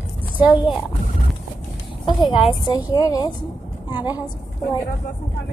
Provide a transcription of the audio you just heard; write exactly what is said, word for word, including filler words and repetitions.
So yeah. Okay guys, so here it is. And it has like.